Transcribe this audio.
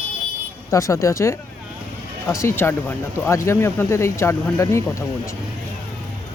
তার সাথে আছে কাশি চাট ভান্ডার। তো আজকে আমি আপনাদের এই চাট ভান্ডার নিয়ে কথা বলছি।